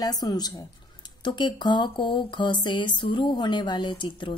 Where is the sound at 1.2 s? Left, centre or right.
Left.